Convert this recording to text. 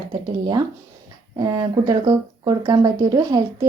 ചേർത്തിട്ടില്ല. കുട്ടികൾക്ക് കൊടുക്കാൻ പറ്റിയൊരു ഹെൽത്തി.